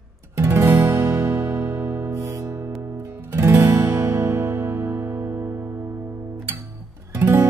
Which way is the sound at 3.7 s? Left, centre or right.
Right.